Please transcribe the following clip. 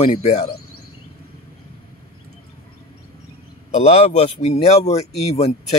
Any better. A lot of us, we never even take